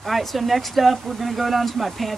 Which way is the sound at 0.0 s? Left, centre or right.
Centre.